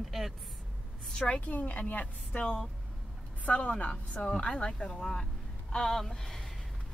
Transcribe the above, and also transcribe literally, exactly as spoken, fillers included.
It's striking and yet still subtle enough. So I like that a lot. Um,